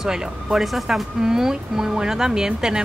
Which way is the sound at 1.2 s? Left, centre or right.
Centre.